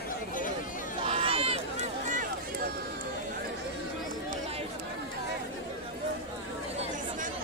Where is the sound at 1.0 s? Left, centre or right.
Right.